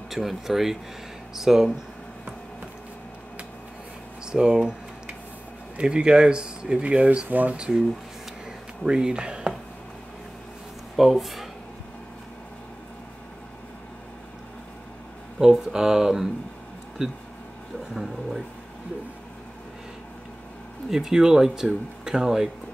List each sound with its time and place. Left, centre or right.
0.1 s speech: centre
4.3 s a sound: centre
5.8 s speech: centre
7.2 s speech: right
7.5 s speech: centre
8.8 s speech: centre
11.0 s speech: centre
15.3 s speech: centre
20.9 s speech: centre